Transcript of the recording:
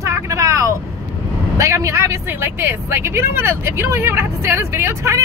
Talking about? Like, I mean, obviously, like this. Like, if you don't want to hear what I have to say on this video, turn it